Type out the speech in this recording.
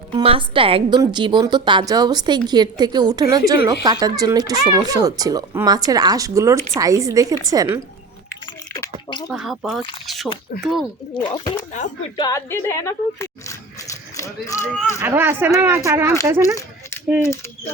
মাছটা একদম জীবন্ত তাজা অবস্থায় ঘের থেকে উঠানোর জন্য কাটার জন্য একটু সমস্যা হচ্ছিল। মাছের আঁশগুলোর সাইজ দেখেছেন? বাবা, কি শক্ত! আরো আছে না মাছ, আরো আনতেছে না।